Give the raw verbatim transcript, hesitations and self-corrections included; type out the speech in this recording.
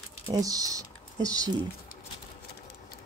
S, S.